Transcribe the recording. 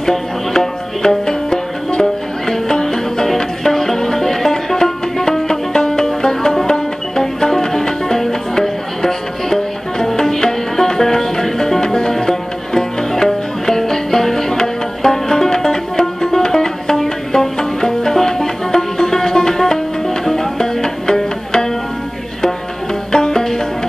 (no speech)